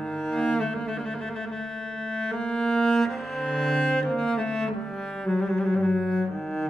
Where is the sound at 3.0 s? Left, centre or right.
Centre.